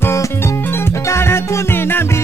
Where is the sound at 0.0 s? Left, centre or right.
Left.